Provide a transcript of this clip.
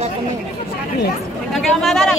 Venga, que vamos a dar.